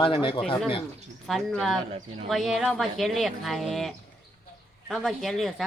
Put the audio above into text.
ว่าจังไดก่อนครับเนี่ย ฝันว่าพ่อใหญ่เรามาเขียนเลขให้ เรามาเขียนเลข